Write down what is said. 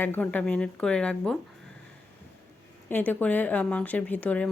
1 ঘন্টা ম্যারিনেট করে রাখবো। এতে করে মাংসের ভিতরে।